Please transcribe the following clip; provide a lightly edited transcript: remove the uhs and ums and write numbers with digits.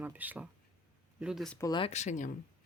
Пішла. Люди з полегшенням.